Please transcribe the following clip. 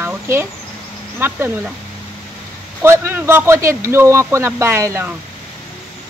Ok. M ap tann ou la. M bò kote dlo an konn ap bay lan.